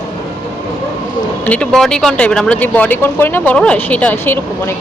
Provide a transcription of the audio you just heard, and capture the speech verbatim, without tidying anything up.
মানে একটু বডিকন টাইপের, আমরা যে বডিকন করি না বড়রা, সেটা সেরকম অনেক।